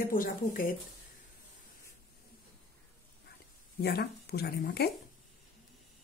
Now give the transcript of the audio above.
De posar poquet. I ara posarem aquest.